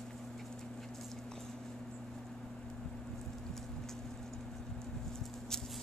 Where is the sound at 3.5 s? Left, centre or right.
Centre.